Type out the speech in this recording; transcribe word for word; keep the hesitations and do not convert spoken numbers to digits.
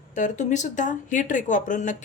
तर तुम्हीसुद्धा ही ट्रिक वापरून नक्की.